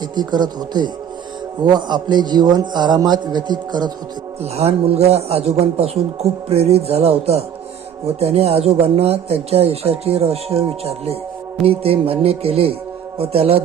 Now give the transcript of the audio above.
शेती करत होते व आपले जीवन आरामात व्यतीत करत होते. लहान मुलगा आजोबांपासून खूप प्रेरित झाला होता व त्याने आजोबांना त्यांच्या यशाचे रहस्य विचारले. त्यांनी ते मान्य केले व त्याला.